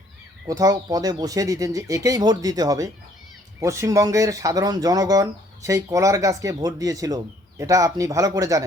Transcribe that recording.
কোথাও পদে বসিয়ে দিতেন যে একেই ভোট দিতে হবে, পশ্চিমবঙ্গের সাধারণ জনগণ সেই কলার গাছকে ভোট দিয়েছিল, এটা আপনি ভালো করে জানেন।